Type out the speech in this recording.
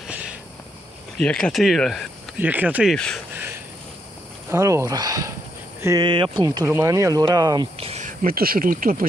È cattivo, è cattivo. Allora, e appunto domani allora metto su tutto e poi.